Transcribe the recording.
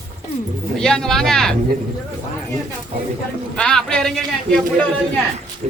ஐயா அங்க வாங்க. அப்படியே இறங்குங்க, இங்கே உள்ள வராதீங்க.